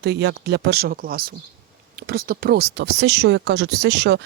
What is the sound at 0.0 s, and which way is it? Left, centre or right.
Speech, right.